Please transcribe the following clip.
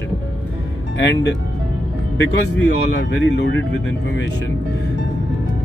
And because we all are very loaded with information,